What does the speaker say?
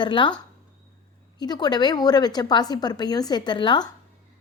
இது கூடவே ஊற வச்ச பாசிப்பருப்பையும் சேர்த்துடலாம்.